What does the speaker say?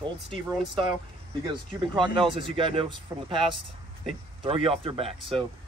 Old Steve Irwin style, because Cuban crocodiles, as you guys know from the past, they throw you off their back. So